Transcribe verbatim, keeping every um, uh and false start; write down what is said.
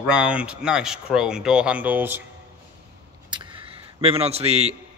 Round, nice chrome door handles. Moving on to the